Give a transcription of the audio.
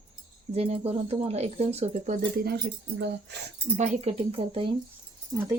जेणेकरून तुम्हाला एकदम सोप्या पद्धतीने अशी बाही कटिंग करता येईल. आता.